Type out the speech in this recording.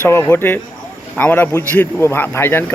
ভোটে আমরা বুঝিয়ে দেবো ভাইজানকে।